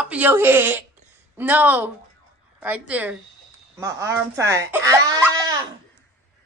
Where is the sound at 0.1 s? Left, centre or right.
Centre.